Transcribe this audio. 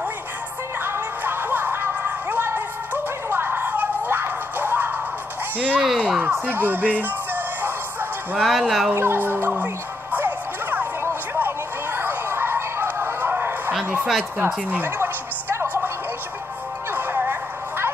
Me, seen Anita, go and ask. You are the stupid one. Hey, see Gobe. Wahala o. And the fight continue. Anybody should be scared of somebody here. It should be you.